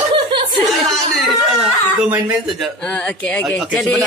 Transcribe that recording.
Salah ni, salah. Itu main-main saja. Okey, okey. Jadi